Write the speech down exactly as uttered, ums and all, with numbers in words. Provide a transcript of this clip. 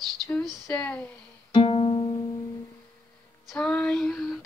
To say. Time.